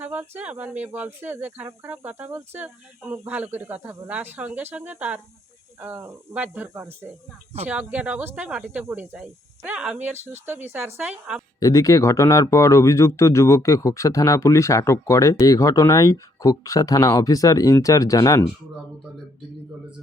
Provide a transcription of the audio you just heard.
বলছে, আমার মেয়ে বলছে যে খারাপ খারাপ কথা বলছে, মুখ ভালো করে কথা বলে, আর সঙ্গে সঙ্গে তার মারধর করছে। সে অজ্ঞান অবস্থায় মাটিতে পড়ে যায়। আমি এর সুস্থ বিচার চাই। এদিকে ঘটনার পর অভিযুক্ত যুবককে খোকসা থানা পুলিশ আটক করে। এই ঘটনায় খোকসা থানা officer in charge জানান, আবু তালেব ডিগ্রি কলেজে।